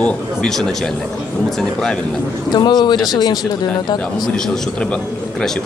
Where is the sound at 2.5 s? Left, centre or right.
Left.